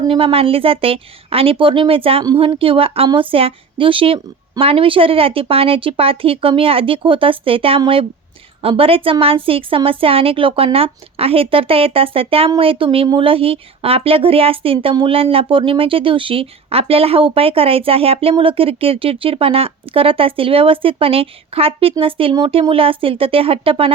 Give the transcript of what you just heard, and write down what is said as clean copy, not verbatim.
पौर्णिमा मानली जाते आणि पौर्णिमेचा म्हण किंवा अमावस्या दिवशी मानवी शरीरातील पाण्याची पात ही कमी अधिक होत असते. त्यामुळे बरेच मानसिक समस्या अनेक लोकांना आहेत तर त्या येत असतात. त्यामुळे तुम्ही मुलंही आपल्या घरी असतील तर मुलांना पौर्णिमेच्या दिवशी आपल्याला हा उपाय करायचा आहे. आपले मुलं किरकिर चिडचिडपणा करत असतील, व्यवस्थितपणे खातपीत नसतील, मोठे मुलं असतील तर ते हट्टपणा.